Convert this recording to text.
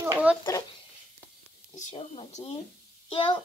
Outra. Deixa eu arrumar aqui. E eu